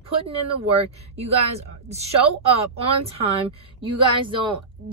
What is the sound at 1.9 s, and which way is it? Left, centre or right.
A woman's voice, centre.